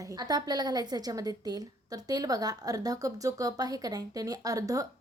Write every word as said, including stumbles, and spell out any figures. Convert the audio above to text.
आता आपल्याला घालायचं याच्यामध्ये तेल. तर तेल बघा, अर्धा कप जो कप आहे का नाही त्यांनी अर्ध.